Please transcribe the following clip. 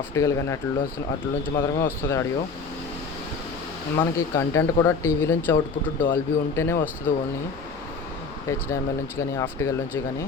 Optical కానీ అట్ల నుంచి మాత్రమే వస్తుంది ఆడియో. మనకి కంటెంట్ కూడా టీవీ నుంచి అవుట్పుట్ డాల్బీ ఉంటేనే వస్తుంది ఓన్లీ. HDMI నుంచి కానీ ఆప్టికల్ నుంచి కానీ.